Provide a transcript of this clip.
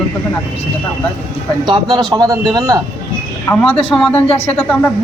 করবে না করবে সেটা তো আমরা ডিফাইন। তো আপনারা সমাধান দেবেন না? আমাদের সমাধান যা সেটা তো আমরা।